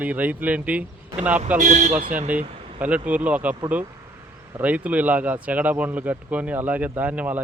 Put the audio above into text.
ఈ రైతులేంటి జ్ఞాపకాలు గుర్తుకొస్తాయండి. పల్లెటూరులో ఒకప్పుడు రైతులు ఇలాగా చెగడ బండ్లు కట్టుకొని అలాగే ధాన్యం అలా.